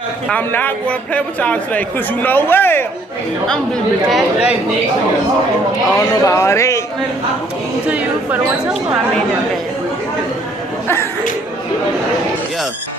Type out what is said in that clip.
I'm not going to play with y'all today, because you know what? I'm busy today. I don't know about all that. To you for the one time I made that bad. Yeah.